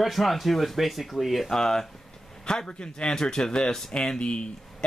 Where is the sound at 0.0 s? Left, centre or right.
Centre.